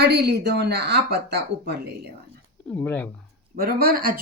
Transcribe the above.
કાઢી લીધો અને આ પત્તા ઉપર લઈ લેવાના. બરાબર. બરોબર. આ.